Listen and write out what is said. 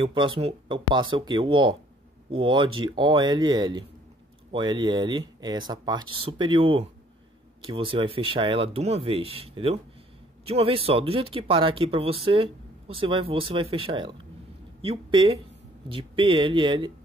O próximo passo é o que? O O. O O de OLL. OLL é essa parte superior que você vai fechar ela de uma vez, entendeu? De uma vez só. Do jeito que parar aqui para você, você vai fechar ela. E o P de PLL.